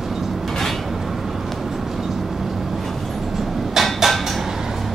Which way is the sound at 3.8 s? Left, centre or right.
Centre.